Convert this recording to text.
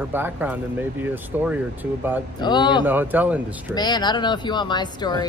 Her background and maybe a story or two about being in the hotel industry. Man, I don't know if you want my story.